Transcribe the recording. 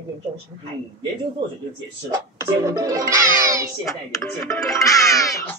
严重伤害。研究作者就解释了，久坐已经成为现代人健康的隐形杀手。